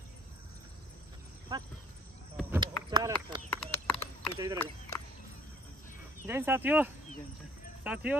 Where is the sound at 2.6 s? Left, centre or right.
Centre.